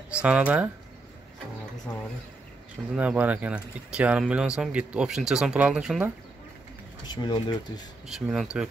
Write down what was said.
Sanada ha? Sanadi, sanadi. Shunda nima bor ekan? 2,5 million so'm ketdi. Общий necha so'm pul olding shunda? 3 million 400. 3 million.